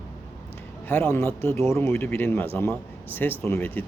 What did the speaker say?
Her anlattığı doğru muydu bilinmez ama ses tonu ve